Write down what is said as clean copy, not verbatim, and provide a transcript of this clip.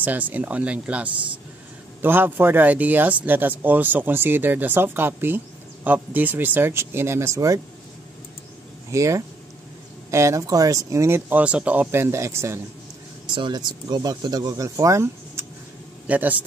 In online class. To have further ideas, let us also consider the soft copy of this research in MS Word here. And of course, we need also to open the Excel. So let's go back to the Google Form. Let us